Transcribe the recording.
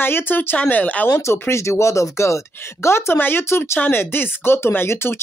My YouTube channel, I want to preach the word of God. Go to my YouTube channel, this, go to my YouTube.